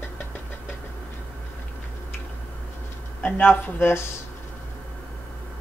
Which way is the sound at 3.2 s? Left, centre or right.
Left.